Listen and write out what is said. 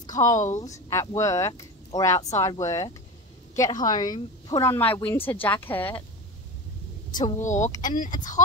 Cold at work or outside work, get home, put on my winter jacket to walk, and it's hot.